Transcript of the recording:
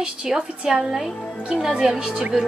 Części oficjalnej gimnazjaliści.